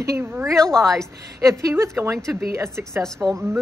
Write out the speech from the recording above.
He realized if he was going to be a successful